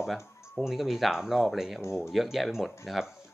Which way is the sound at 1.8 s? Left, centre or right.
Left.